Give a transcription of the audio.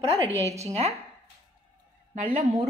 சூப்பராக ரெடி ஆயிடுச்சுங்க. நல்ல மொறு.